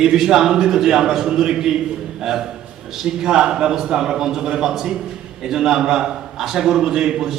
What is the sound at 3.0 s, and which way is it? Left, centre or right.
A man's voice, centre.